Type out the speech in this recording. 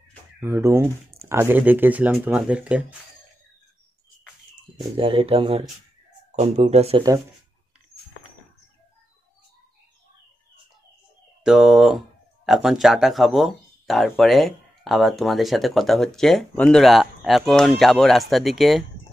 Room আগেই দেখিয়েছিলাম তোমাদেরকে। আর এটা আমার computer set up. তো এখন চাটা খাবো, তারপরে আবার তোমাদের সাথে কথা হচ্ছে। বন্ধুরা, এখন যাব রাস্তার দিকে।